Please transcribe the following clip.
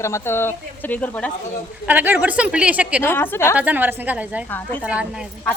कार्यक्रमात सगळी गडबड असते. आता गडबड संपली शक्यतो. नाही, असू द्या. आता जनावरांनी घालायचं आहे. पोटाला अन्न नाही.